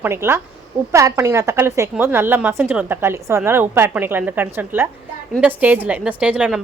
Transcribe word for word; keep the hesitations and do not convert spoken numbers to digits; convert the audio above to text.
பண்ணிக்கலாம். உப்பு ஆட் பண்ணிக்கலாம். தக்காளி சேர்க்கும் போது நல்லா மசிஞ்சிரும் தக்காளி. ஸோ அதனால் உப்பு ஆட் பண்ணிக்கலாம் இந்த கன்ஸ்டன்ட்டில், இந்த ஸ்டேஜில் இந்த ஸ்டேஜில் நம்ம.